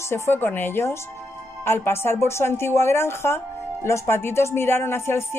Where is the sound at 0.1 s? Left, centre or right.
Left.